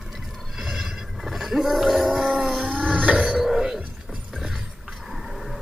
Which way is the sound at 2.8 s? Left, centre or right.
Right.